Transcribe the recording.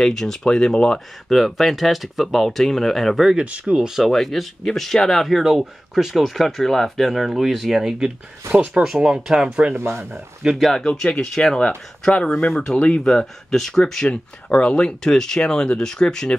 Cajuns play them a lot. But a fantastic football team and a very good school. So I just give a shout out here to old Criscoe's Country Life down there in Louisiana. He's a good, close personal, long-time friend of mine. Good guy. Go check his channel out. Try to remember to leave a description or a link to his channel in the description.